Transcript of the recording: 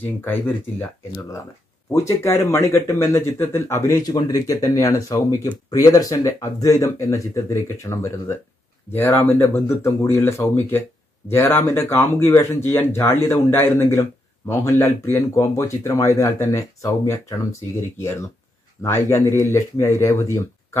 വിജയം കൈവരിച്ചില്ല എന്നുള്ളതാണ്. പൂച്ചക്കാരും മണികെട്ടും എന്ന ചിത്രത്തിൽ അഭിനയിച്ചു കൊണ്ടിരിക്കെ തന്നെയാണ് സൗമ്യയ്ക്ക് പ്രിയദർശന്റെ അദ്വൈതം എന്ന ചിത്രത്തിലേക്ക് ക്ഷണം വരുന്നത്. ജയറാമിന്റെ ബന്ധുത്വം കൂടിയുള്ള സൗമ്യയ്ക്ക് ജയറാമിന്റെ കാമുകി വേഷം ചെയ്യാൻ ജാള്യത ഉണ്ടായിരുന്നെങ്കിലും മോഹൻലാൽ പ്രിയൻ കോംബോ ചിത്രമായതിനാൽ തന്നെ സൗമ്യ ക്ഷണം സ്വീകരിക്കുകയായിരുന്നു. നായികാ നിരയിൽ ലക്ഷ്മിയായി രേവതിയും.